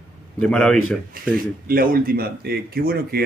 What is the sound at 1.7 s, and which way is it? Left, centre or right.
Speech, right.